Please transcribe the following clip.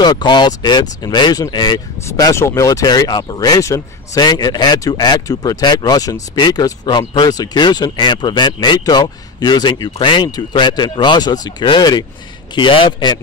Calls its invasion a special military operation, saying it had to act to protect Russian speakers from persecution and prevent NATO using Ukraine to threaten Russia's security. Kiev and